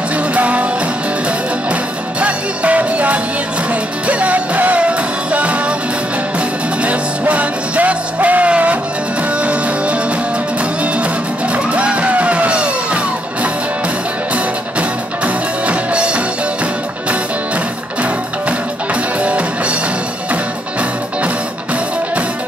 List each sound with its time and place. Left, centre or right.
0.3 s music: right
1.7 s music: right
6.8 s music: right
11.5 s music: right
19.2 s music: right